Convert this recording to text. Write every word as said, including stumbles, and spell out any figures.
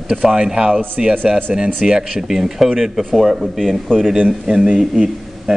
Defined how C S S and N C X should be encoded before it would be included in, in the E,